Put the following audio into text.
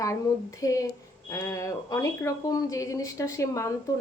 তার মধ্যে অনেক রকম যে জিনিসটা সে মানতো।